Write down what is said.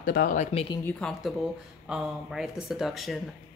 About like making you comfortable, right? The seduction.